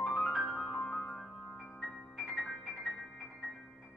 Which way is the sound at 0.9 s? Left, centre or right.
Centre.